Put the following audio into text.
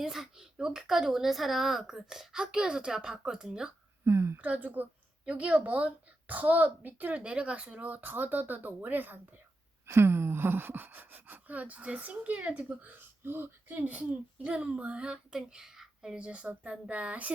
여기까지 오는 사람 그 학교에서 제가 봤거든요. 그래가지고 여기가 먼 더 밑으로 내려갈수록 더 더 더 더 오래 산대요. 그래가지고 진짜 신기해가지고 그래서 이거는 뭐야? 했더니 알려줄 수 없단다.